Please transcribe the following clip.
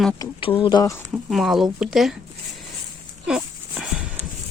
Туди мало буде. Ну,